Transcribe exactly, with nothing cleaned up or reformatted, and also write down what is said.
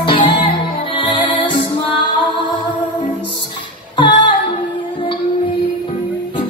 Quieres más, ay de mí.